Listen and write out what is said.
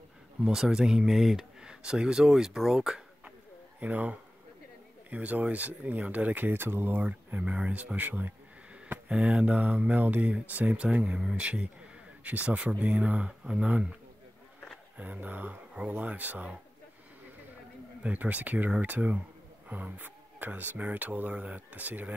Almost everything he made. So he was always broke, you know. He was always, you know, dedicated to the Lord and Mary especially. And Metilde, same thing. I mean, she suffered being a nun and her whole life. So they persecuted her too, because Mary told her that the seed of